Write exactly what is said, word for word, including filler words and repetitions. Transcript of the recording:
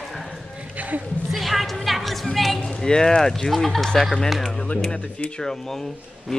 Say hi to Annapolis for me. Yeah, Julie from Sacramento. You're looking at the future of Hmong.